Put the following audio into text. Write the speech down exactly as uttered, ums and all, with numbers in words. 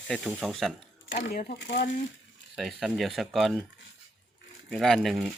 ใส่ถุงสองสัน กันเดียวทุกคน ใส่สั้นเดียวสะก่อน เวลาหนึ่ง